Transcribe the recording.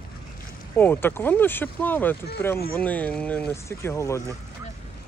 О, так воно ще плаває, тут прям вони не настільки голодні.